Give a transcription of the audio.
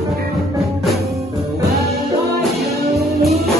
When I can.